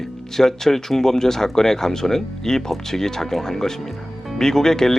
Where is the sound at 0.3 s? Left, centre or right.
Centre.